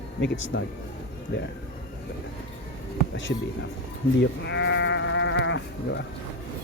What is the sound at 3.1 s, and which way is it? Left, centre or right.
Speech, left.